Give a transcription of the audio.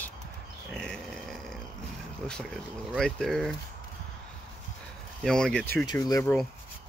And it looks like there's a little right there. You don't want to get too liberal.